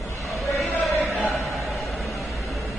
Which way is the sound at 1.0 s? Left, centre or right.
Right.